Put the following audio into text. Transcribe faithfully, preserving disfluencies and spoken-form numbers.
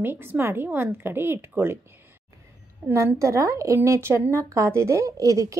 Mix ಮಾಡಿ ಒಂದು ಕಡೆ ಇಟ್ಕೊಳ್ಳಿ. ನಂತರ ಎಣ್ಣೆ ಚೆನ್ನಾಗಿ ಕಾದಿದೆ, ಇದಕ್ಕೆ.